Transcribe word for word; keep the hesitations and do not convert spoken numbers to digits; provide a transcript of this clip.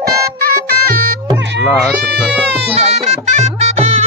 ला छुट्टा।